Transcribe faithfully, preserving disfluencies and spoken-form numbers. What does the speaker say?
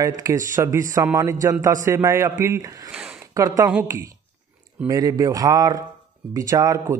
के सभी सम्मानित जनता से मैं अपील करता हूं कि मेरे व्यवहार विचार को।